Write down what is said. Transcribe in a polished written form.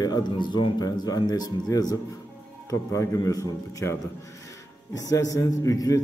Adınızı, doğum tarihinizi ve anne isminizi yazıp toprağa gömüyorsunuz bu kağıdı. İsterseniz ücret.